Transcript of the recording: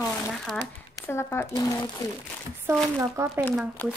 นะคะซาลาเปาอิโมจิส้มแล้วก็เป็นมังคุด